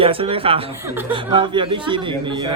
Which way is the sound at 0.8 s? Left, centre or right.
Centre.